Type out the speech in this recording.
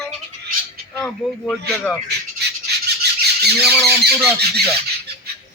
হ্যাঁ, বউ বউয়ের জায়গা আছে, তুমি আমার অন্তরে আছো, ঠিক আছে।